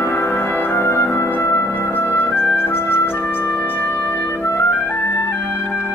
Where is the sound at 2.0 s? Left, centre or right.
Left.